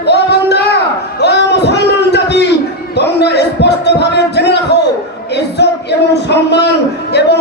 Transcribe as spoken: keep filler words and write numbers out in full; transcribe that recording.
ও বান্দা, ও মুসলমান জাতি, তোমরা স্পষ্টভাবে জেনে রাখো, ইজ্জত এবং সম্মান এবং।